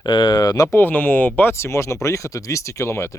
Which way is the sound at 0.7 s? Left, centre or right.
Left.